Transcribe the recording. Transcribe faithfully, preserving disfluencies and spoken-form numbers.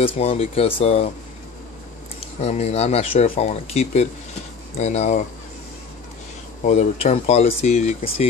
This one because uh, I mean, I'm not sure if I want to keep it, and uh, or the return policy, you can see.